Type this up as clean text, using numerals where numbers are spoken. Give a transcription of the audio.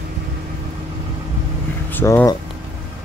So.